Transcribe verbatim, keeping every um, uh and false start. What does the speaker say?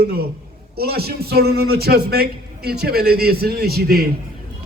Ulaşım sorununu çözmek ilçe belediyesinin işi değil.